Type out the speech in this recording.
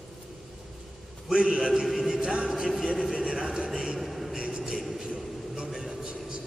Quella divinità che viene venerata nel Tempio, non nella Chiesa.